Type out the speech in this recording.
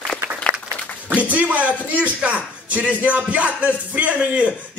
Лети, моя книжка, через необъятность времени.